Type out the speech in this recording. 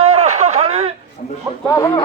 রাস্তা ছাড়ি। আমরা সকলেই।